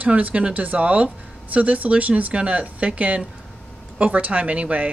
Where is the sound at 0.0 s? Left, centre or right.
Right.